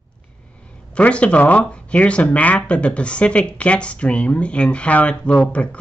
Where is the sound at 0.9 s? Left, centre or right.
Left.